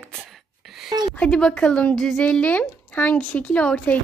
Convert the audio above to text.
Hadi bakalım düzelim. Hangi şekil ortaya